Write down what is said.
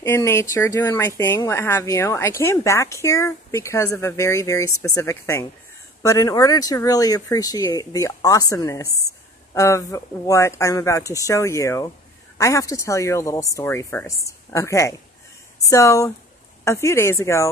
In nature, doing my thing, what have you. I came back here because of a very, very specific thing. But in order to really appreciate the awesomeness of what I'm about to show you, I have to tell you a little story first. Okay, so a few days ago,